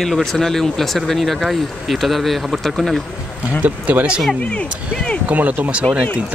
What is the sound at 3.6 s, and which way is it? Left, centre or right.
Speech, right.